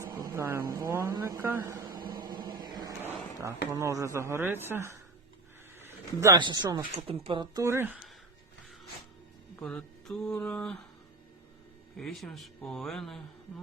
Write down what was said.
Складаємо вогника. Так, воно вже загориться. Далі, що у нас по температурі? Температура 8,5. Ну,